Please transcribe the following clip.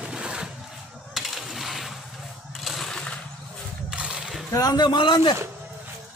चल आन दे, माल आन दे।